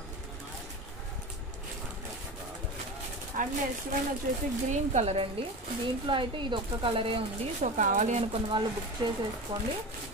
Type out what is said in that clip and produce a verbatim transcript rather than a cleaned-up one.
And next one వచ్చేసి green colour అండి. దీంట్లో అయితే ఇది ఒక్క కలరే ఉంది. సో కావాలి అనుకున్న వాళ్ళు బుక్ చేసేసుకోండి.